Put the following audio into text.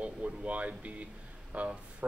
What would y be?